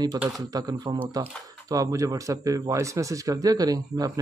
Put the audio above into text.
नहीं पता चलता, कंफर्म होता, तो आप मुझे व्हाट्सएप पे वॉइस मैसेज कर दिया करें, मैं अपने।